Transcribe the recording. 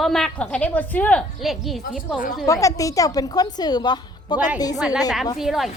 บ่มัก ข้อยก็ได้บ่ซื้อเลข 20 บ่ซื้อ ปกติเจ้าเป็นคนซื้อบ่ ปกติซื้อเลขบ่ งวดละ 300-400